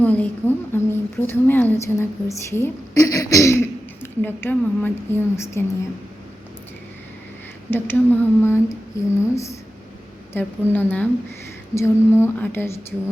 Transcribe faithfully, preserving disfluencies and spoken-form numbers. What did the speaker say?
আলাইকুম। আমি প্রথমে আলোচনা করছি ডক্টর মোহাম্মদ ইউনুসকে নিয়ে। ডক্টর মোহাম্মদ ইউনুস, তার পূর্ণ নাম, জন্ম আঠাশ জুন।